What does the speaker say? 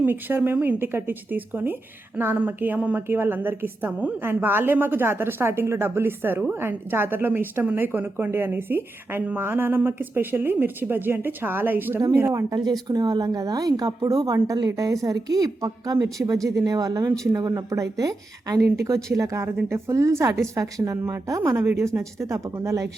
Mixture మేము ఇంటికి కట్టించి తీసుకొని నానమ్మకి, అమ్మమ్మకి వాళ్ళందరికీ ఇస్తాము. అండ్ వాళ్ళే మాకు జాతర స్టార్టింగ్లో డబ్బులు ఇస్తారు. అండ్ జాతరలో మీ ఇష్టం ఉన్నాయి కొనుక్కోండి అనేసి. అండ్ మా నానమ్మకి స్పెషల్లీ మిర్చి బజ్జీ అంటే చాలా ఇష్టం. మీద వంటలు చేసుకునే వాళ్ళం కదా, ఇంకా అప్పుడు వంటలు లేట్ అయ్యేసరికి పక్కా మిర్చి బజ్జీ తినేవాళ్ళం మేము చిన్నగా ఉన్నప్పుడు అయితే. అండ్ ఇంటికి వచ్చి ఇలా కార తింటే ఫుల్ సాటిస్ఫాక్షన్ అనమాట. మన వీడియోస్ నచ్చితే తప్పకుండా లైక్.